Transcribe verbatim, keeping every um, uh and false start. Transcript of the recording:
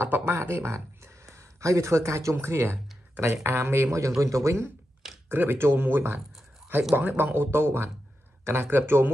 អត់ពិបាកទេបាទហើយវាធ្វើការជុំគ្នាកន្លែងអាមេមកយើងរុញទៅវិញគ្របវាចូលមួយបាទហើយបងនេះបង auto បាទកាលណាគ្របចូល។